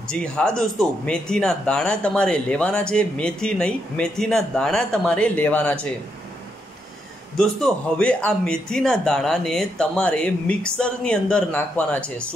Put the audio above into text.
જી હા દોસ્તો, મેથીના દાણા તમારે લેવાના છે, મેથી નહીં, મેથીના દાણા તમારે લેવાના છે. દોસ્તો, હવે આ મેથીના દાણાને તમારે મિક્સરની અંદર નાખવાના છે.